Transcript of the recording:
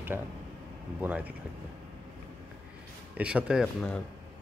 এটা বোনাইতে থাকবে। এর সাথে আপনার।